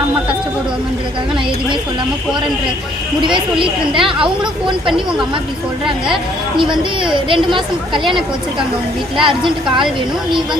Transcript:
அம்மா கஷ்டப்படுவாங்கன்றதுக்காக நான் எதுவுமே சொல்லாமல் போகிறேன்ற முடிவே சொல்லிட்டு இருந்தேன். அவங்களும் ஃபோன் பண்ணி உங்கள் அம்மா இப்படி சொல்கிறாங்க, நீ வந்து 2 மாதம் கல்யாணம் இப்போ வச்சுருக்காங்க உங்கள் வீட்டில், அர்ஜென்ட்டுக்கு ஆள் வேணும், நீ வந்து.